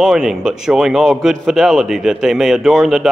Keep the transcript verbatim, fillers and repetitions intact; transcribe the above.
Loining, but showing all good fidelity, that they may adorn the